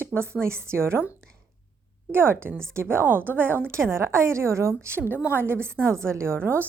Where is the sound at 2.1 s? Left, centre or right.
Right.